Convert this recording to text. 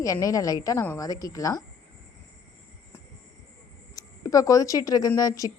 எண்ணெயில் லைட்டாக நம்ம வதக்கிக்கலாம். இப்போ கொதிச்சிட்டு இருந்த.